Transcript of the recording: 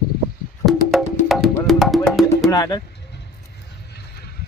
બરાબર, થોડા આગળ.